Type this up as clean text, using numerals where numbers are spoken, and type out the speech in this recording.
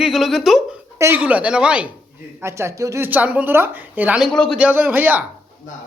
এগুলো কিন্তু এইগুলো, তাই না ভাই? আচ্ছা, কেউ যদি চান বন্ধুরা, এই রানিংগুলো কি দেওয়া যাবে ভাইয়া? না।